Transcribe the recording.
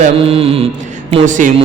ముసి.